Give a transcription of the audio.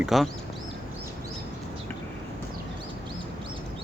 그러니까.